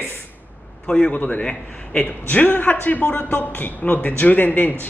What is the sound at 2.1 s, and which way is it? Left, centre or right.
A man's voice, left.